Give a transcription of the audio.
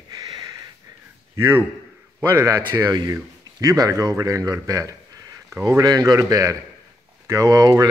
You, what did I tell you? You better go over there and go to bed. Go over there and go to bed. Go over